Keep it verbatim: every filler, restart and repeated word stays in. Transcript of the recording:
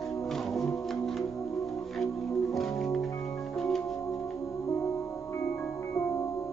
Oh.